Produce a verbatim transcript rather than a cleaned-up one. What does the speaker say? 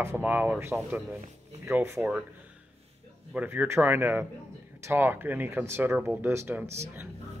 Half a mile or something, then go for it. But if you're trying to talk any considerable distance,